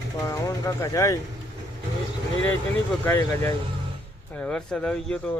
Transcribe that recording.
પણ અમન કાકા જાય નિરાય નહીં, પણ ગાય જાય. અને વરસાદ આવી ગયો તો.